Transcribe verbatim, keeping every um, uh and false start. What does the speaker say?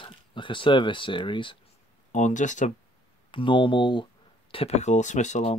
Like a service series on just a normal, typical Smith's Alarm.